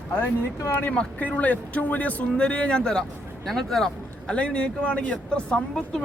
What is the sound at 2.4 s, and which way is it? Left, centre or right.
Speech, left.